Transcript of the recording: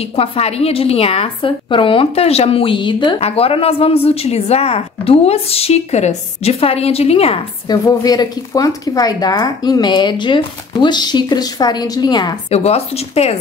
Com a farinha de linhaça pronta, já moída. Agora nós vamos utilizar 2 xícaras de farinha de linhaça. Eu vou ver aqui quanto que vai dar, em média, 2 xícaras de farinha de linhaça. Eu gosto de pesar.